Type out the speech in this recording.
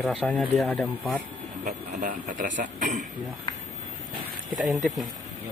Rasanya dia ada 4. Ada 4 rasa. Ya. Kita intip nih.